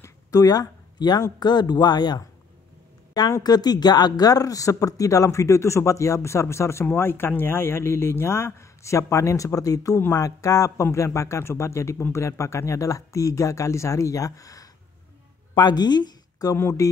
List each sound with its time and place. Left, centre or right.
0.3 s speech: left
3.4 s speech: left
15.6 s speech: left
16.8 s speech: left